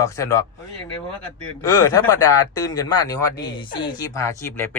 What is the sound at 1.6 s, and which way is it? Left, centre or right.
Speech, centre.